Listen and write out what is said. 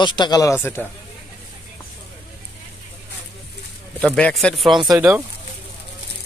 10টা কালার আছে। এটা back side, front সাইডেও।